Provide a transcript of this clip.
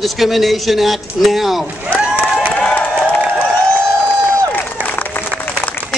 Discrimination Act now.